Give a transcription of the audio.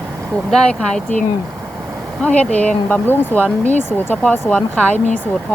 ปลูกได้ขายจริง เฮาเฮ็ดเองบำรุงสวนมีสูตรเฉพาะสวนขายมีสูตร